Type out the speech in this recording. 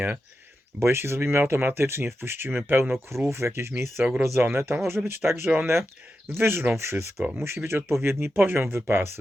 Bo jeśli zrobimy automatycznie, wpuścimy pełno krów w jakieś miejsce ogrodzone, to może być tak, że one wyżrą wszystko. Musi być odpowiedni poziom wypasu.